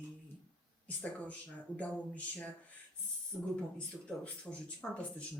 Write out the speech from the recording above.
I z tego, że udało mi się z grupą instruktorów stworzyć fantastyczny